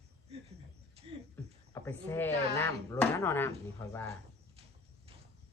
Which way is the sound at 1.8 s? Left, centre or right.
Centre.